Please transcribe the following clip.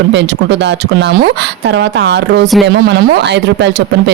పెంచుకుంటూ దాచుకున్నాము. తర్వాత 6 రోజులేమో మనము 5 రూపాయల చొప్పున.